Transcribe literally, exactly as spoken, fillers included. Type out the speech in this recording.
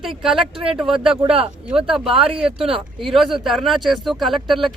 Collectorate వద్ద కూడా యువత భారీ ఎత్తున ఈ రోజు ధర్నా చేస్తూ కలెక్టర్లకి.